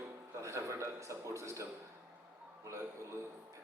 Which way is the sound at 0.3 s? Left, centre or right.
Right.